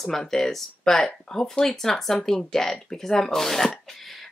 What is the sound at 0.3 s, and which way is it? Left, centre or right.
A woman's voice, centre.